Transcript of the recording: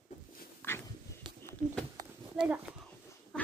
Legal.